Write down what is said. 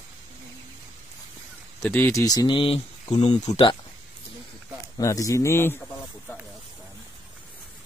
Jadi di sini Gunung Butak. Nah, di sini Kepala butak ya, bukan.